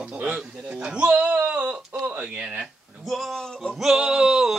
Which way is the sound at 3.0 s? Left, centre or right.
Centre.